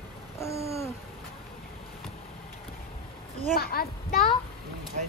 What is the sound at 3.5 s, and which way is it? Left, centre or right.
Speech, left.